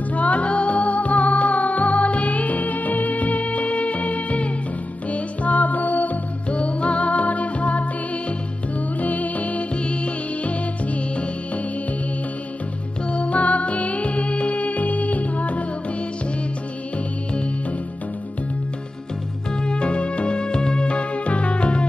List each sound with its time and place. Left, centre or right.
0.1 s music: left
6.5 s music: left
8.7 s music: left
9.8 s music: left
13.1 s music: left
19.6 s music: left